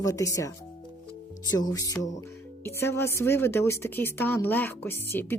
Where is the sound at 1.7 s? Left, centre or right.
Centre.